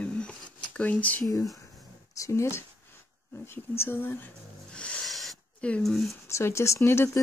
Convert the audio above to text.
going to knit. I don't know if you can tell that. So I just knitted.